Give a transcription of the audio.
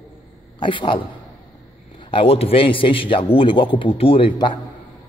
Aí fala. Aí o outro vem, se enche de agulha, igual acupuntura e pá.